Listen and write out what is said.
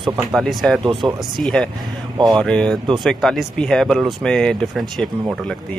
245 है, 280 है और 241 भी है, बल्कि उसमें डिफरेंट शेप में मोटर लगती है।